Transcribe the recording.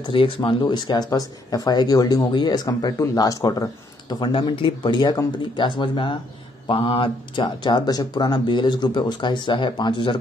3x मान लो, इसके आसपास FII की होल्डिंग हो गई है as compare to last quarter. तो फंडामेंटली बढ़िया कंपनी। क्या समझ में आया? 4 दशक पुराना BLS group है, उसका हिस्सा है। 5,000।